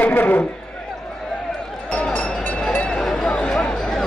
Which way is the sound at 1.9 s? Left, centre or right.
Centre.